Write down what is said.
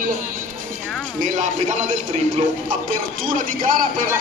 Nella pedana del triplo, apertura di gara per la